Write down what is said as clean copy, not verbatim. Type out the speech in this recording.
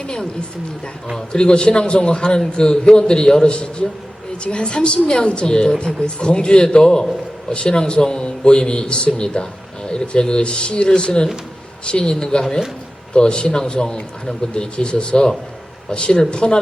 3명 있습니다. 그리고 시낭송 하는 그 회원들이 여럿이죠? 네, 지금 한 30명 정도 예. 되고 있습니다. 공주에도 시낭송 모임이 있습니다. 이렇게 그 시를 쓰는 시인이 있는가 하면 또 시낭송 하는 분들이 계셔서 시를 퍼날.